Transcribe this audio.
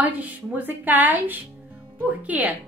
Acordes musicais. Por quê?